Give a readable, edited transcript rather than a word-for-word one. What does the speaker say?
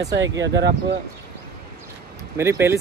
ऐसा है कि अगर आप मेरी पहली।